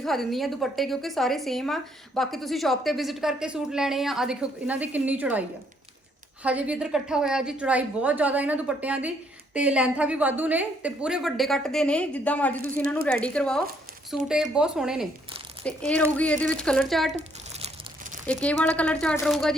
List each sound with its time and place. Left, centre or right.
0.0 s a woman's voice: centre
17.2 s crumpling: centre
18.4 s a woman's voice: centre